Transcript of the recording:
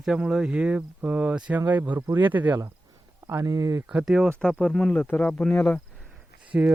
त्याच्यामुळं हे शेंगाही भरपूर येते त्याला. आणि खत व्यवस्थापन म्हणलं तर आपण याला.